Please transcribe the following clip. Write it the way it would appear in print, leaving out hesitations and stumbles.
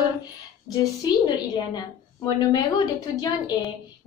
Je suis Nur Iliana. Mon numéro d'étudiant est